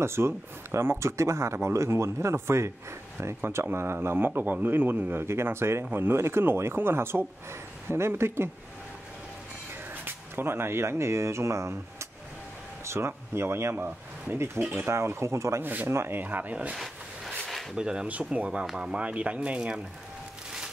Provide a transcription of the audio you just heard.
Là sướng. Và móc trực tiếp cái hạt vào lưỡi luôn, rất là phê. Đấy, quan trọng là móc được vào lưỡi luôn cái năng xế đấy, hồi lưỡi này cứ nổi không cần hạt xốp. Đấy mới thích chứ. Có loại này đi đánh thì nói chung là sướng lắm, nhiều anh em ở đánh dịch vụ người ta còn không cho đánh cái loại hạt ấy nữa đấy. Bây giờ em xúc mồi vào và mai đi đánh mấy anh em này.